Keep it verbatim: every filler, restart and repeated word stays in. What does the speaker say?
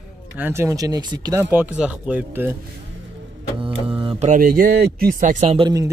Ancha muncha Nexia ikkidan pokiza qilib qo'yibdi. Пробег i ikki yuz sakson bir ming.